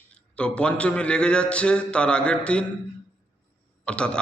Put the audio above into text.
তো পঞ্চমী লেগে যাচ্ছে তার আগের দিন, অর্থাৎ।